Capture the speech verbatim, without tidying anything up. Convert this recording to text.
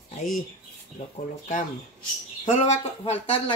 Ahí lo colocamos. Solo va a faltar la